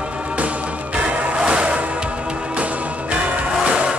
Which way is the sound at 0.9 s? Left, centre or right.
Right.